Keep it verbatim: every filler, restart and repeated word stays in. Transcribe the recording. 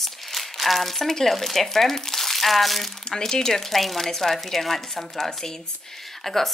Um, something a little bit different. Um, and they do do a plain one as well if you don't like the sunflower seeds. I got